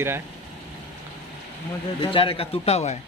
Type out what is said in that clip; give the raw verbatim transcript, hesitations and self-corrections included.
रहा है बेचारे का टूटा हुआ है।